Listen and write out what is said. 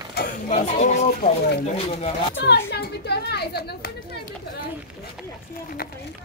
Opha wena.